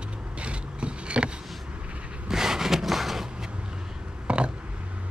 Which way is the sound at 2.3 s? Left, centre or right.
Centre.